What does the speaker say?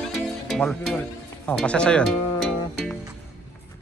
Oh, kasi sa'yo yun.